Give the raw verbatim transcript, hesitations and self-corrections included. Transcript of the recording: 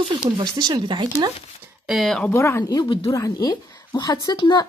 ال conversation بتاعتنا آه، عبارة عن إيه وبتدور عن إيه. محادثتنا.